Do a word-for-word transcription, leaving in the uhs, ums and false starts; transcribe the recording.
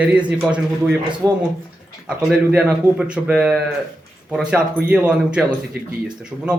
Різні, кожен годує по-своєму. А коли людина купить, щоб поросятко їло, а не вчилося тільки їсти, щоб воно.